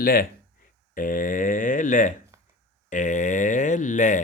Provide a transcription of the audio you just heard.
L, E, L, E, L.